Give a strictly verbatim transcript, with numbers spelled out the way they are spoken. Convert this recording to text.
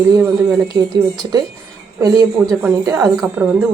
வெளியே வந்து விளக்கு ஏற்றி வச்சுட்டு வெளியே பூஜை பண்ணிவிட்டு அதுக்கப்புறம் வந்து.